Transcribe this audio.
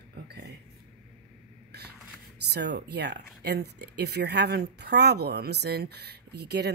Okay. So, yeah. And if you're having problems and you get in